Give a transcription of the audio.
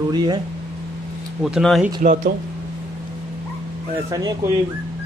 ज़रूरी है उतना ही खिलाता हूँ। ऐसा नहीं है कोई।